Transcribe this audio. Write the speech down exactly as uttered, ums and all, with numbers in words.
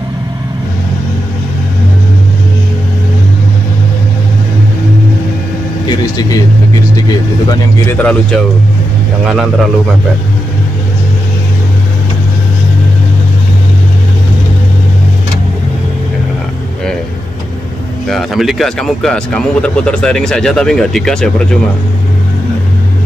Kiri sedikit, ke kiri sedikit. Itu kan yang kiri terlalu jauh, yang kanan terlalu mepet. Ya, oke. Nah, sambil digas, kamu gas, kamu putar-putar steering saja tapi nggak digas ya percuma.